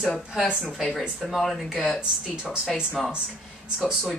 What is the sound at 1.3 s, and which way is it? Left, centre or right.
Speech, centre.